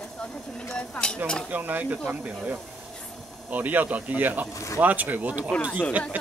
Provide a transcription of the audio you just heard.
用那一个汤表用。哦，你要大支啊？我揣无大支。